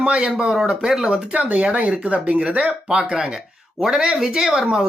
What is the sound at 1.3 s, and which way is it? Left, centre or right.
Speech, right.